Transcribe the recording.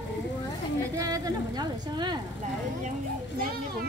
Thế nó nhớ được sao á.